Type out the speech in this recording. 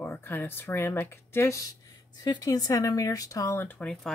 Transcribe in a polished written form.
Or kind of ceramic dish. It's 15 centimeters tall and 25